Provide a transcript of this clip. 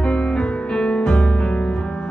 (no speech)